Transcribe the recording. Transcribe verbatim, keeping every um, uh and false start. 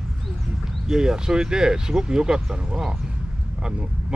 いやいや、それですごく良かったのは、あの。